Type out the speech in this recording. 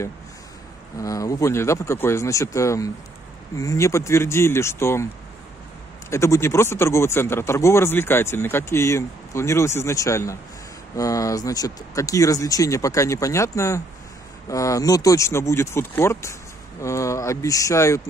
Вы поняли, да, по какой? Значит, мне подтвердили, что это будет не просто торговый центр, а торгово-развлекательный, как и планировалось изначально. Значит, какие развлечения, пока непонятно, но точно будет фудкорт. Обещают.